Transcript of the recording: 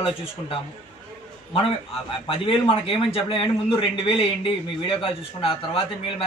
చూసుకుంటాము. మనం 10,000 మనకేమని చెప్పలేము, ముందు 2,000 వేయండి, మీ వీడియో కాల్ చూసుకుంటే ఆ తర్వాత మీరు.